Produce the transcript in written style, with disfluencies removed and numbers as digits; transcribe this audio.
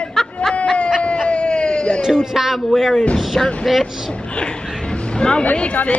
You two-time wearing shirt, bitch. My wig.